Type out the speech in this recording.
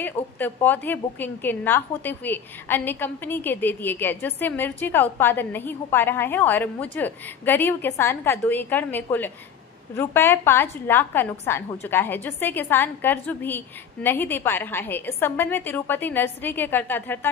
उक्त पौधे बुकिंग के ना होते हुए अन्य कंपनी के दे दिए गए, जिससे मिर्ची का उत्पादन नहीं हो पा रहा है और मुझ गरीब किसान का 2 एकड़ में कुल रुपए 5 लाख का नुकसान हो चुका है, जिससे किसान कर्ज भी नहीं दे पा रहा है। इस संबंध में तिरुपति नर्सरी के कर्ता धर्ता।